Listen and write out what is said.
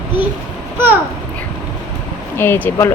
এই যে বলো।